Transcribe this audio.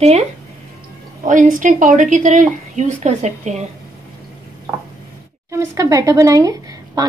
हैं और instant powder की तरह यूज़ कर सकते हैं। हम इसका बैटर बनाएंगे।